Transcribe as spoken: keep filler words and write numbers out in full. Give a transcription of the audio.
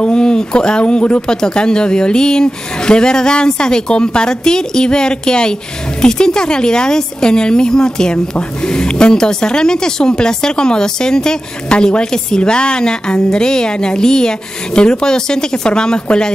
Un, a un grupo tocando violín, de ver danzas, de compartir y ver que hay distintas realidades en el mismo tiempo. Entonces, realmente es un placer como docente, al igual que Silvana, Andrea, Analía, el grupo de docentes que formamos Escuela de